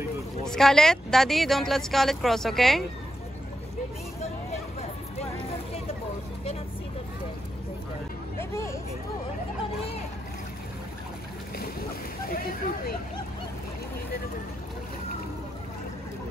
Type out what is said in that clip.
Scarlett, Daddy, don't let Scarlett cross, okay? Baby, don't play the balls. You cannot see them there. Baby, it's too. Come on here.